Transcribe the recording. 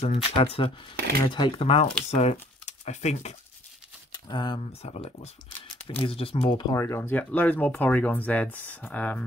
And had to, you know, take them out. So I think, let's have a look. I think these are just more Porygon. Yeah, loads more Porygon Zs.